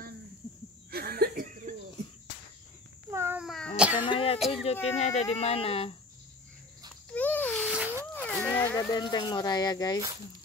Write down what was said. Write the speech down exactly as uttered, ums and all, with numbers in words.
Mama. Nah, Kanaya tunjuk ini ada di mana? Ini ada Benteng Moraya, guys.